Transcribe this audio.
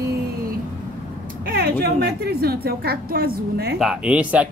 É, geometrizante, é o cacto azul, né? Tá, esse aqui.